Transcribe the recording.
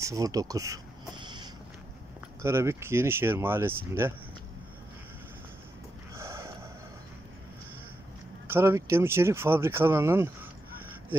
09 Karabük Yenişehir Mahallesi'nde Karabük Demir Çelik Fabrikalarının.